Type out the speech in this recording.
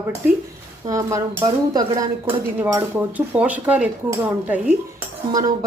కాబట్టి మనం బరువు తగ్గడానికి కూడా దీన్ని వాడుకోవచ్చు. పోషకాలు ఎక్కువగా ఉంటాయి. మనం.